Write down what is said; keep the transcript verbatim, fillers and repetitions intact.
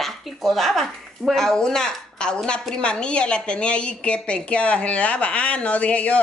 Plástico daba. Bueno. A una, a una prima mía la tenía ahí que penqueada se le daba. Ah, no, dije yo.